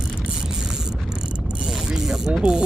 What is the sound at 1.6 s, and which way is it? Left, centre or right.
Mechanisms, centre.